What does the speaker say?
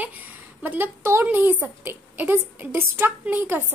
मतलब तोड़ नहीं सकते, it is destruct नहीं कर सकते।